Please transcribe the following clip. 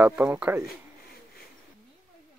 Para não cair.